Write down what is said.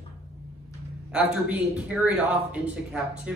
After being carried off into captivity,